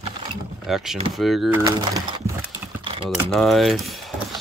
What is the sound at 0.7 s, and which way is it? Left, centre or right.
Speech, centre.